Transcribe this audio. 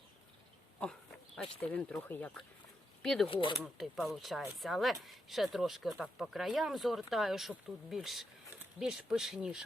О, бачите, він трохи як підгорнутий виходить. Але ще трошки отак по краям згортаю, щоб тут більш пишніше.